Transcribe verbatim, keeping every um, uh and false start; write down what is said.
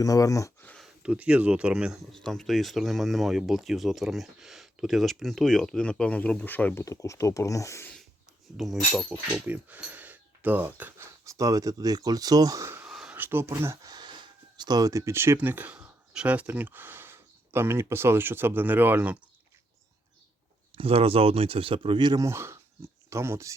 Наверно, тут є з отворами, там з тієї сторони в мене немає болтів з отворами. Тут я зашплінтую, а туди, напевно, зроблю шайбу таку штопорну. Думаю, так попробуємо. Так, ставити туди кольцо штопорне, ставити підшипник, шестерню. Там мені писали, що це буде нереально. Зараз заодно і це все провіримо. Там от.